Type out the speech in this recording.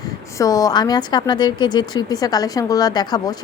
So আমি আজকে আপনাদেরকে যে থ্রি পিসের কালেকশনগুলো দেখাবো।